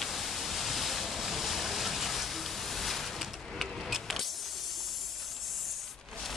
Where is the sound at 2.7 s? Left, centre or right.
Centre.